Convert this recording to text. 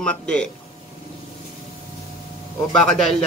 Humapde. O baka dahil